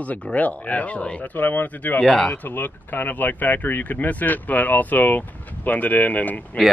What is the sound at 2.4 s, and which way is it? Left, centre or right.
Speech, left.